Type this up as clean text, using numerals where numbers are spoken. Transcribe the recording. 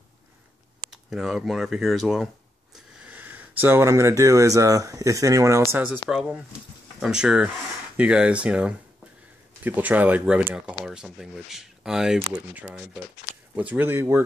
You know, one over here as well. So what I'm going to do is, if anyone else has this problem, I'm sure you guys, you know, people try like rubbing alcohol or something, which I wouldn't try, but what's really